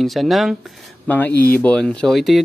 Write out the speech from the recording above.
Minsan ng mga ibon. So ito yung